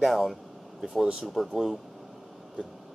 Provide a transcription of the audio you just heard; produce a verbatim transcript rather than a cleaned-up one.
Down before the super glue could.